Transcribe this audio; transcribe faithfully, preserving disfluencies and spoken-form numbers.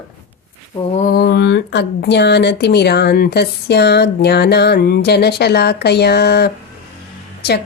ಓಂ ಅಜ್ಞಾನತಿಮಿರಾಂಧಸ್ಯ ಜ್ಞಾನಾಂಜನಶಲಾಕಯಾ.